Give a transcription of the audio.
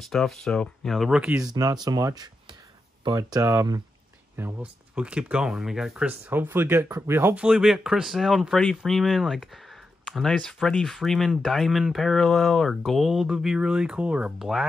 Stuff. So, you know, the rookies, not so much. But, you know, we'll keep going. We got Chris, hopefully we get Chris Sale and Freddie Freeman. Like a nice Freddie Freeman diamond parallel or gold would be really cool, or a black.